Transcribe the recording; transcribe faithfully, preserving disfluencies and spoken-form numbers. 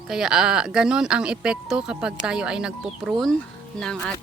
Kaya uh, ganon ang epekto kapag tayo ay nagpo-prune ng